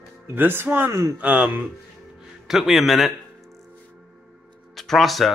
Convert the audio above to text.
This one took me a minute to process.